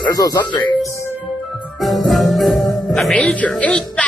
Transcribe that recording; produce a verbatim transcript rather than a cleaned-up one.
There's those upgrades. The major, eight